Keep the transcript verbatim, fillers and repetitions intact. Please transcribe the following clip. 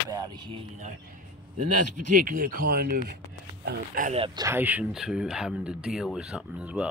Out of here, you know. Then that's particular kind of um, adaptation to having to deal with something as well.